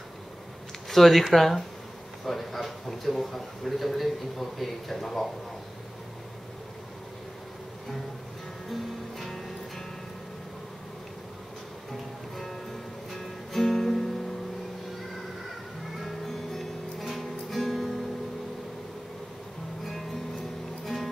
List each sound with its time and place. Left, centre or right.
0.8 s a man's voice: centre
8.7 s music: centre
13.1 s music: centre
16.0 s music: centre
20.8 s music: centre